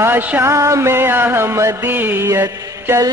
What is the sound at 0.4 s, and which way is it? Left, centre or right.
Music, right.